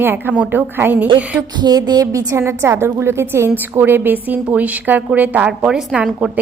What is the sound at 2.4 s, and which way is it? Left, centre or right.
A woman's voice, right.